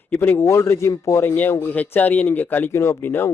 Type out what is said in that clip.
இப்போ நீங்கள் old regime போகிறீங்க, உங்களுக்கு ஹெச்ஆர்ஏ நீங்கள் கழிக்கணும் அப்படின்னா.